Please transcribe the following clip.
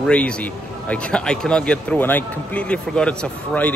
Crazy. I cannot get through, and I completely forgot it's a Friday.